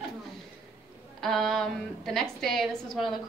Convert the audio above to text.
The next day, this is one of the